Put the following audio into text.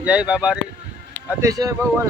જય બાબારી. અતિશય બહુ.